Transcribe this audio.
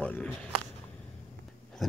The